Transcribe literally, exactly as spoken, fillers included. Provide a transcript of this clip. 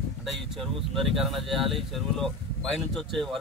అంటే ఈ చెరువు సుందరీకరణ చేయాలి. ఈ చెరువులో పైనుంచి వచ్చే.